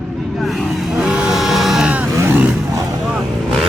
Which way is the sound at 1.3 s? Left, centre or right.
Centre.